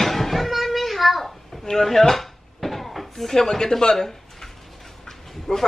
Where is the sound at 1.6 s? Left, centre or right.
Centre.